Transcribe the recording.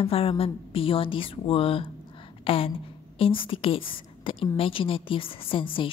Environment beyond this world and instigates the imaginative sensation.